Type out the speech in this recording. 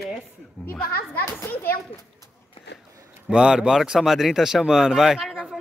Pipa rasgada e sem vento. Bora, bora que sua madrinha tá chamando, vai.